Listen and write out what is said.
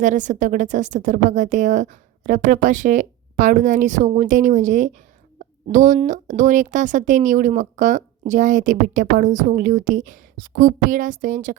जरासं दगडाचं असतं. तर बघा ते रपरप असे पाडून आणि सोंगून त्यांनी म्हणजे 2-1 तासात त्यांनी एवढी मक्का जे आहे ते बिट्ट्या पाडून सोंगली होती. खूप पीड असतो यांच्या.